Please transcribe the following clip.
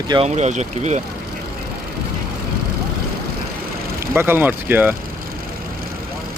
Yağmur yağacak gibi de. Bakalım artık ya.